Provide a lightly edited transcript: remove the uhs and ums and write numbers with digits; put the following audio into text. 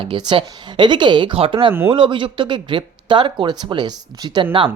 গিয়েছে। এদিকে ঘটনায় মূল অভিযুক্তকে গ্রেপ্তার করেছে পুলিশ। ধৃতের নাম